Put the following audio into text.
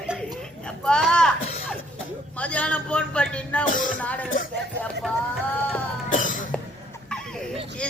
அப்பா மதியானம் போன் பண்ணின்னா ஒரு நாடகம் கேட்டியாப்பா.